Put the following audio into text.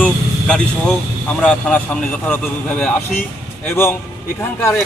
গাড়ি সহ আমরা থানার সামনে যথাযথভাবে আসি এবং এখানকার।